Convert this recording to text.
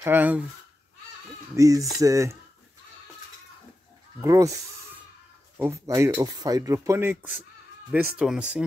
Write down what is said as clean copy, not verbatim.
Have this growth of hydroponics based on